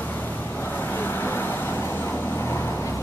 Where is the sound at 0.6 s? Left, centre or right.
Left.